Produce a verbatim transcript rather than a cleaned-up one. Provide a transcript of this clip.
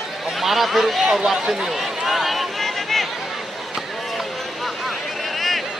अब मारा फिर और वापसी नहीं होगा।